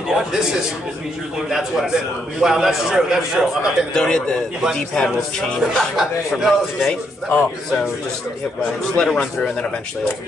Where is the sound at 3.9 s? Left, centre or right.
Centre.